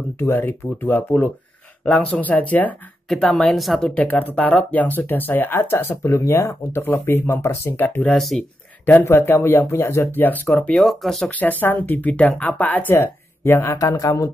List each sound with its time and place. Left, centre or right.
0.2 s speech: left
2.1 s speech: left
3.1 s a woman's voice: centre
3.5 s speech: centre
3.9 s speech: left
7.7 s speech: left
8.1 s speech: centre
8.8 s speech: left
9.7 s speech: left
10.1 s speech: left
10.8 s speech: centre
11.2 s speech: left
12.9 s speech: left
13.7 s speech: left